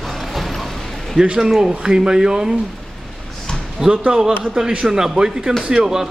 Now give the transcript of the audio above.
יש לנו אורחים היום. זאת האורחת הראשונה, בואי תיכנסי אורחת.